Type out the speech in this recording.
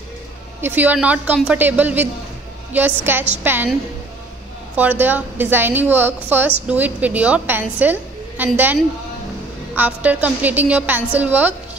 If you are not comfortable with your sketch pen for the designing work, first do it with your pencil, and then after completing your pencil work,